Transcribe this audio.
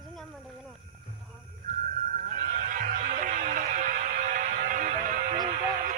ഞാൻ.